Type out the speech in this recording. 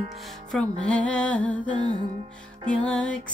From heaven, like.